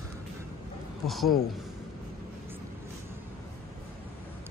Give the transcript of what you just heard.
Охо.